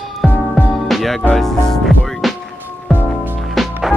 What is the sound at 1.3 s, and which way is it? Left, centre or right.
Speech, centre.